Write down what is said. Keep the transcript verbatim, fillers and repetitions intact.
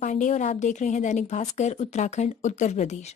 पांडे और आप देख रहे हैं दैनिक भास्कर उत्तराखंड उत्तर प्रदेश।